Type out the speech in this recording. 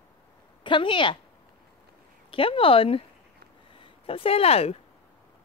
Come here. Come on. Come say hello.